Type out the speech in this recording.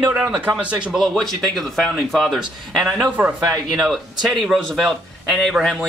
Know down in the comment section below what you think of the Founding Fathers. And I know for a fact, you know, Teddy Roosevelt and Abraham